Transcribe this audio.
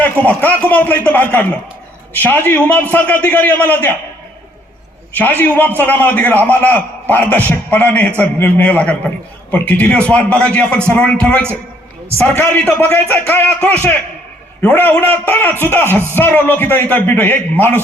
कुमार का कुमावतला इथं बाहेर काढलं? शहाजी उमाप सारखा अधिकारी आम्हाला द्या. शहाजी उमाप सारखा आम्हाला अधिकारी. आम्हाला पारदर्शकपणाने ह्याचा निर्णय लागायला पाहिजे. पण किती दिवस वाट बघायची? आपण सर्वांनी ठरवायचं. सरकार इथं बघायचं काय आक्रोश आहे. एवढ्या उन्हात तानात सुद्धा हजारो लोक इथं एक माणूस.